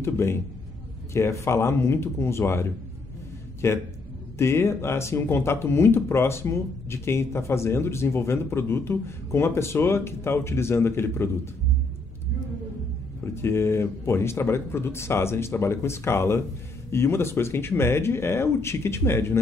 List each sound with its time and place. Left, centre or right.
0.0 s a man's voice: left
13.2 s speech: left